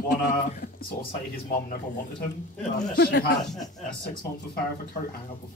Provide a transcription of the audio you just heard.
Want to sort of say his mum never wanted him, but she had a 6-month affair with a coat hanger before.